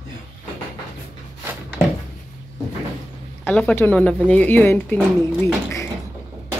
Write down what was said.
Alafu hata unaona venye hiyo end pin ni weak.